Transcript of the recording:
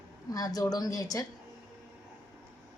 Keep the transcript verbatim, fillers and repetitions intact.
जोडून घ्यायच्यात.